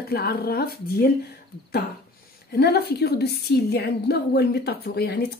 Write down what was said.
العراف ديال الدار. هنا la figure de style اللي عندنا هو ال métaphore، يعني.